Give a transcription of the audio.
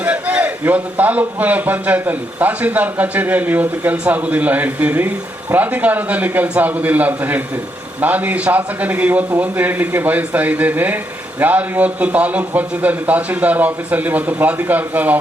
ಇವತ್ತು ತಾಲೂಕು ಪಂಚಾಯತಲ್ಲಿ ತಹಶೀಲ್ದಾರ್ ಕಚೇರಿಯಲ್ಲಿ ಇವತ್ತು ಕೆಲಸ ಆಗುದಿಲ್ಲ ಹೇಳ್ತೀರಿ, ಪ್ರಾಧಿಕಾರದಲ್ಲಿ ಕೆಲಸ ಆಗುದಿಲ್ಲ ಅಂತ ಹೇಳ್ತೀರಿ. ನಾನು ಈ ಶಾಸಕನಿಗೆ ಇವತ್ತು ಒಂದು ಹೇಳಲಿಕ್ಕೆ ಬಯಸ್ತಾ ಇದ್ದೇನೆ, ಯಾರು ಇವತ್ತು ತಾಲೂಕು ಪಂಚಾಯತಲ್ಲಿ ತಹಶೀಲ್ದಾರ್ ಆಫೀಸಲ್ಲಿ ಮತ್ತು ಪ್ರಾಧಿಕಾರ.